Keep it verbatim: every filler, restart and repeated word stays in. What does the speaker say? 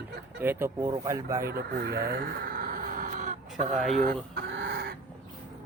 Ito puro albino po yan. Tsaka yung